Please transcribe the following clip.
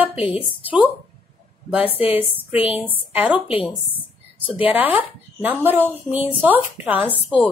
Place through buses, trains, aeroplanes. So there are number of means of transport.